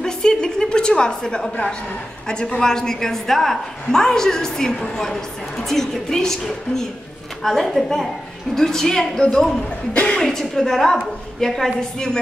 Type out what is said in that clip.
Бесідник не почував себе ображеним, адже поважний газда майже з усім погодився і тільки трішки ні. Але тепер, йдучи додому і думаючи про дарабу, яка зі слів